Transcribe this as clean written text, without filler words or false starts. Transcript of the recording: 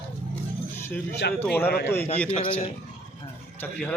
সে বিষয়ে তো ওনারা তো এগিয়ে থাকছেন, চাকরিহারা।